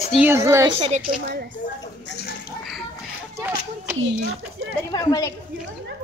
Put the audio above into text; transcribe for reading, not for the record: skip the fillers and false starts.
Useless. Saya tu malas. Dari mana balik?